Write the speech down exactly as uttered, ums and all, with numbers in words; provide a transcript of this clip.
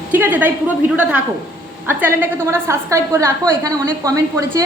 ঠিক আছে? তাই পুরো ভিডিওটা থাকো আর চ্যানেলটাকে তোমরা সাবস্ক্রাইব করে রাখো। এখানে অনেক কমেন্ট পড়েছে।